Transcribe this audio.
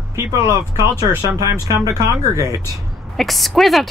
People of culture sometimes come to congregate. Exquisite.